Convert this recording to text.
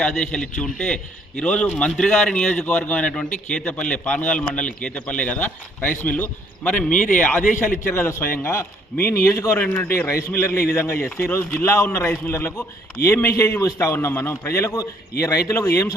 ఆదేశాలు ఇచ్చి ఉంటే ఈరోజు మంత్రిగారి నియోజకవర్గం అయినటువంటి కేతేపల్లి, పాన్గాల్ మండలి కేతేపల్లి కదా రైస్ మిల్లు. మరి మీరు ఆదేశాలు ఇచ్చారు కదా స్వయంగా, మీ నియోజకవర్గం అయినటువంటి రైస్ మిల్లర్లు ఈ విధంగా చేస్తే ఈరోజు జిల్లా ఉన్న రైస్ మిల్లర్లకు ఏం మెసేజ్ ఇస్తూ ఉన్నాం మనం? ప్రజలకు, ఈ రైతులకు ఏం